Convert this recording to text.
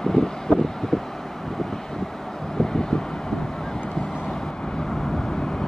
(no speech)